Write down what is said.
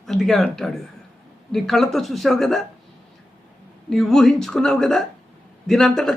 అందుకే అంటాడు, నీ కళ్ళతో చూసావు కదా, నీ ఊహించుకున్నావు కదా, దీని అంతటా.